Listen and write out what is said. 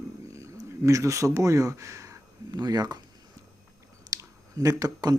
Між собою, ну як, не.